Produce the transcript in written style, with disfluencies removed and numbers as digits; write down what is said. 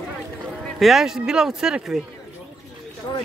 Pa ja još bila u crkvi.